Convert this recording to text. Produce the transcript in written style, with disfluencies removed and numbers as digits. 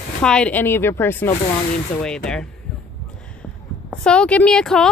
Hide any of your personal belongings away there. So give me a call.